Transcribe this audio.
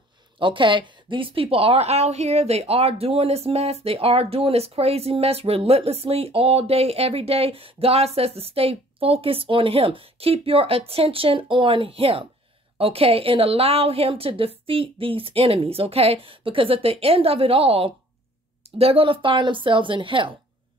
Okay, these people are out here. They are doing this mess. They are doing this crazy mess relentlessly all day, every day. God says to stay focused on him. Keep your attention on him. Okay, and allow him to defeat these enemies. Okay, because at the end of it all, they're going to find themselves in hell.